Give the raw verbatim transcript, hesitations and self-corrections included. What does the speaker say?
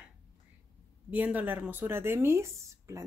Viendo la hermosura de mis plantas.